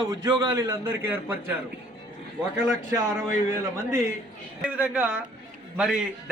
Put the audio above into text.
ఉద్యోగాలు వీళ్ళందరికీ ఏర్పరిచారు. 1,60,000 మంది. అదేవిధంగా మరి.